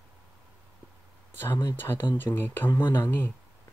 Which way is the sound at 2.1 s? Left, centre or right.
Left.